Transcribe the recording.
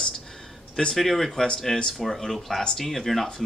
This video request is for otoplasty. If you're not familiar